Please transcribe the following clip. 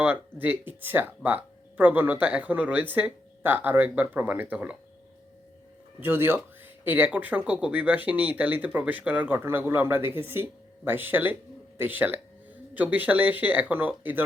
যে ইচ্ছা বা প্রবণতা এখনও রয়েছে তা আরও একবার প্রমাণিত হলো। যদিও এই রেকর্ড সংখ্যক অভিবাসী নিয়ে ইতালিতে প্রবেশ করার ঘটনাগুলো আমরা দেখেছি 22 সালে, 23 সালে, 24 সালে এসে এখনও এই।